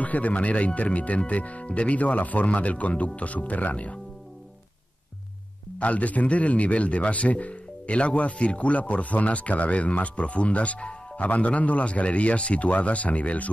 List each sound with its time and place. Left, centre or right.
0.0 s speech: left
5.8 s speech: left